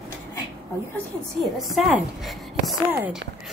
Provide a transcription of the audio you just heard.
Hey, oh, you guys can't see it. That's sad. It's sad.